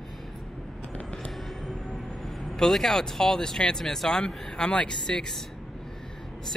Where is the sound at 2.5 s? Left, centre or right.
Centre.